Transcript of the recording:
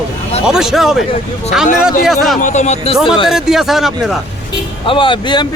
অবশ্যই হবে। আপনারা দিয়েছেন, মতামত নিচ্ছে। জমাতের দিয়েছেন আপনারা। আবার বিএনপি।